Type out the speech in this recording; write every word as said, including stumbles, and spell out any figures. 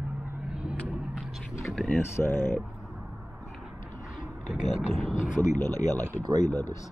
Look at the inside. They got the fully leather, yeah, like the gray leathers.